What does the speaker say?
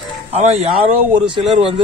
ஆனால் யாரோ ஒரு சிலர் வந்து.